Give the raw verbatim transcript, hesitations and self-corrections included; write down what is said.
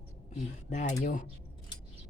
อืมได้อยู่